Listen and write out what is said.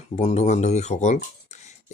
বন্ধু বান্ধৱীসকল।